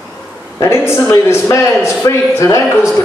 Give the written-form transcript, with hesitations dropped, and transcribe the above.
And instantly this man's feet and ankles